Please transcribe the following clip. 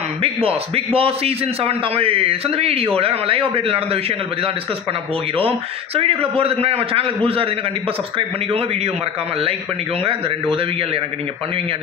Bigg Boss season 7 Tamil. So இந்த வீடியோவில் நம்ம லைவ் அப்டேட்டில் நடந்த விஷயங்கள் பற்றி தான் டிஸ்கஸ் பண்ண போகிறோம். ஸோ வீடியோக்குள்ள போகிறதுக்கு முன்னாடி நம்ம சேனலுக்கு புதுசாக இருந்தீங்கன்னா கண்டிப்பாக சப்ஸ்கிரைப் பண்ணிக்கோங்க, வீடியோ மறக்காமல் லைக் பண்ணிக்கோங்க. இந்த ரெண்டு உதவிகள் எனக்கு நீங்கள் பண்ணுவீங்க.